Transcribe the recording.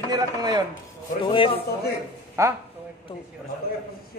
Nira ko ngayon. 2F. Ha? 2.